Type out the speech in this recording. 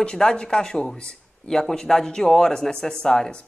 Quantidade de cachorros e a quantidade de horas necessárias.